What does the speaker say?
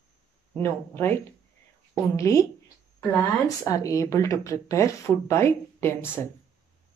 No, right? Only plants are able to prepare food by themselves.